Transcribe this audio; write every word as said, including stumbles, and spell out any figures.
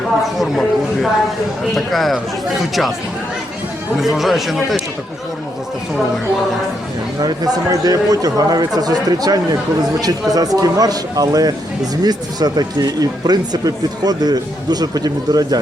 І форма буде така сучасна, незважаючи на те, що таку форму застосовували і в радянському. Навіть не сама ідея потягу, а навіть це зустрічання, коли звучить козацький марш, але зміст все-таки і принципи, підходи дуже подібні до радянських.